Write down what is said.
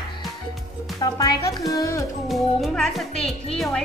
ต่อไปก็คือถุงพลาสติกที่เอาไว้